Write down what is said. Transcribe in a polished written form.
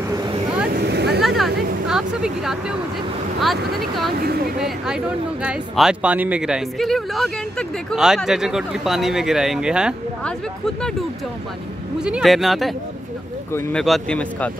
आज अल्लाह जाने आप सभी गिराते हो मुझे, आज पता नहीं कहाँ गिरूंगी मैं, I don't know guys. आज पानी में गिराएंगे, इसके लिए व्लॉग एंड तक देखो। आज जजर कोटली पानी में गिराएंगे। हैं आज मैं खुद ना डूब जाऊँ पानी में, मुझे नहीं तैरना आता है? कोई मेरे को आती है, मैं सिखाता।